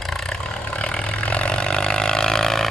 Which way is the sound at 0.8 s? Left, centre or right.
Left.